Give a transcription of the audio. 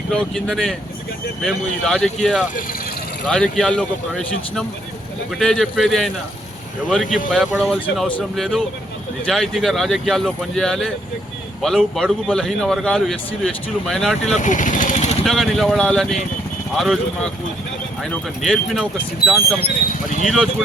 రావు కిందనే మేము ఈ రాజకీయాల్లోకి ప్రవేశించినాం. ఒకటే చెప్పేది ఆయన, ఎవరికి భయపడవలసిన అవసరం లేదు, నిజాయితీగా రాజకీయాల్లో పనిచేయాలి, బడుగు బలహీన వర్గాలు, ఎస్సీలు, ఎస్టీలు, మైనార్టీలకు అండగా నిలబడాలని ఆ రోజు మాకు ఆయన ఒక నేర్పిన ఒక సిద్ధాంతం. మరి ఈ రోజు కూడా.